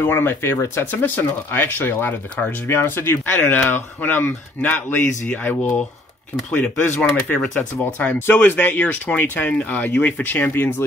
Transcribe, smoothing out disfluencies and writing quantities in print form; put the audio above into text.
One of my favorite sets. I'm missing actually a lot of the cards, to be honest with you. I don't know. When I'm not lazy, I will complete it. But this is one of my favorite sets of all time. So is that year's 2010 UEFA Champions League.